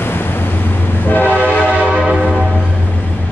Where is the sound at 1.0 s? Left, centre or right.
Left.